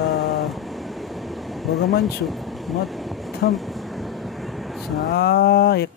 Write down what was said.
పొగమంచు మొత్తం.